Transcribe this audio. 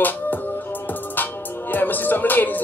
Yeah, I see some ladies.